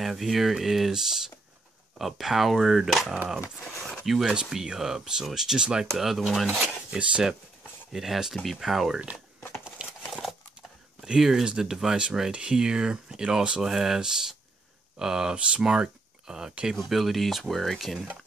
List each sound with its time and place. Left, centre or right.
0.0 s speech: centre
7.0 s speech: right
7.9 s speech: centre
9.8 s crumpling: right
11.0 s speech: centre
16.7 s speech: centre